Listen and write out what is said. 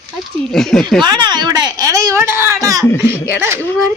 വാടാ ഇവിടെ, എടാ ഇവിടെ വാടാ, എടാ ഇവിടെ.